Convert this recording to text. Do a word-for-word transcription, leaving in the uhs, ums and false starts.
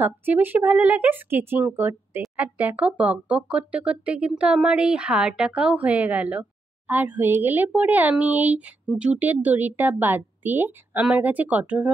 সবচেয়ে বেশি ভালো লাগে স্কেচিং করতে। আর দেখো, বক বক করতে করতে কিন্তু আমার এই হার্ট আঁকাও হয়ে গেল। আর হয়ে গেলে পরে আমি এই জুটের দড়িটা বাদ দিয়ে আমার কাছে কটন।